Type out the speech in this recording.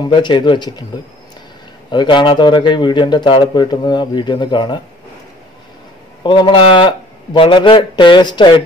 മുമ്പേ ചെയ്തു വെച്ചിട്ടുണ്ട്. അത് കാണാത്തവരൊക്കെ ഈ വീഡിയോന്റെ താഴെ പോയിട്ടൊന്ന് ആ വീഡിയോ ഒന്ന് കാണാം. അപ്പോൾ നമ്മൾ ആ വളരെ ടേസ്റ്റായിട്ട്.